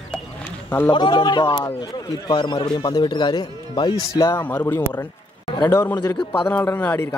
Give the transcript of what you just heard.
நல்ல குட் பால். கீப்பர் மறுபடியும் பந்து விட்டுருக்காரு. பைஸில் மறுபடியும் ஒரு ரன். 2 ஓவர் முடிஞ்சிருக்கு, 14 ரன் ஆடி இருக்காங்க.